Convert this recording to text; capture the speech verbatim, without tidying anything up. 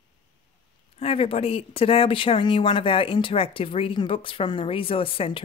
Hi everybody, today I'll be showing you one of our interactive reading books from the Resource Centre.